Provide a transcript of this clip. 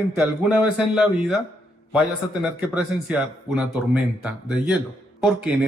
Alguna vez en la vida vayas a tener que presenciar una tormenta de hielo, porque en